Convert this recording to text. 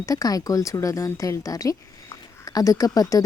ಕಾಯ್ಕೋಲು ಸುಡೋದು ಅಂತ ಹೇಳ್ತಾರೆ ರೀ. ಅದಕ್ಕೆ ಪತ್ತದ.